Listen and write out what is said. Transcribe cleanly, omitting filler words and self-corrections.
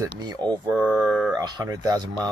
Me over 100,000 miles.